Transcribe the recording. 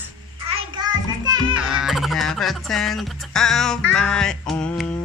I got a tent. I have a tent of my own.